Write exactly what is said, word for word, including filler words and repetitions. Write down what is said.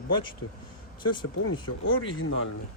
Бачите, це все повністю оригінальне.